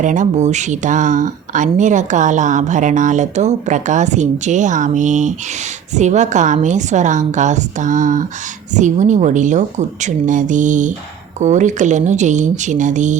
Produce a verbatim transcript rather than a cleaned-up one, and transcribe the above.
భూషిత, అన్ని రకాల ఆభరణాలతో ప్రకాశించే ఆమె. శివకామేశ్వరాంకాస్థ, శివుని ఒడిలో కూర్చున్నది, కోరికలను జయించినది.